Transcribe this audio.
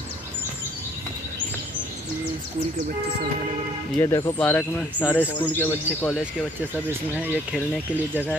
ये स्कूल के बच्चे सब हैं लग रहे हैं। ये देखो पार्क में सारे स्कूल के बच्चे, कॉलेज के बच्चे सब इसमें हैं। ये खेलने के लिए जगह है।